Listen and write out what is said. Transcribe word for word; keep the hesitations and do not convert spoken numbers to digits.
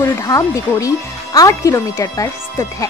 गुरुधाम दिगोरी आठ किलोमीटर पर स्थित है।